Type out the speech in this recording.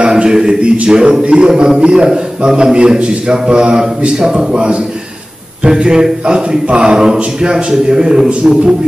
Piange e dice: oddio, mamma mia, mamma mia, mi scappa quasi, perché al Tripparo ci piace di avere un suo pubblico.